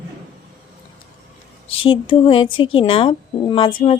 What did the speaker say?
সিদ্ধ হয়েছে কি না মাঝে মাঝে।